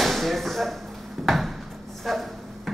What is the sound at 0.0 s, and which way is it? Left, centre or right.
Chop, centre.